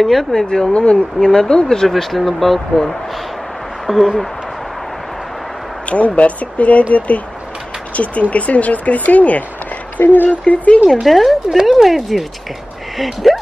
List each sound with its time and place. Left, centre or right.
0.0 s speech: centre
0.3 s speech: centre
1.9 s speech: centre
5.9 s speech: left
11.1 s speech: centre